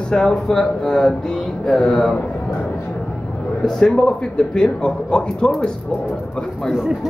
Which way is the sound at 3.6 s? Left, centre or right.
Centre.